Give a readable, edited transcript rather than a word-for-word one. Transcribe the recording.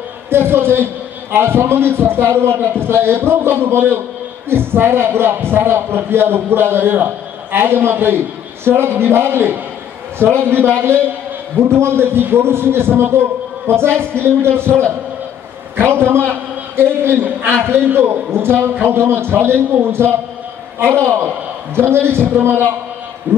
त्यसको चाहिँ सम्बन्धित संस्थाहरूबाट त्यसलाई एप्रुभ गर्नु पर्यो। यी सारा कुरा, सारा प्रक्रियाहरू पुरा गरेर आज मात्रै सडक विभागले बुटवलदेखि गोरुसिंगेसम्मको 50 किलोमिटर सडक ठाउँ ठाउँमा 1 लेन 8 लेनको हुन्छ, ठाउँ ठाउँमा 6 लेनको हुन्छ र जङ्गली क्षेत्रमा र।